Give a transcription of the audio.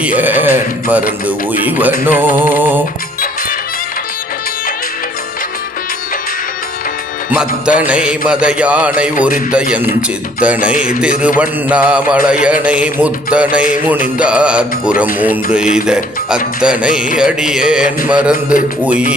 மறந்து உய்வனோ. மத்தனை மத யானை உரித்த எம் சித்தனை திருவண்ணாமலையனை முத்தனை முனிந்தார் புறம் மூன்றெய்த அத்தனை அடியேன் மறந்து.